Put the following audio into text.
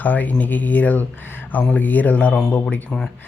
இன்றைக்கி ஈரல், அவங்களுக்கு ஈரல்னால் ரொம்ப பிடிக்குங்க.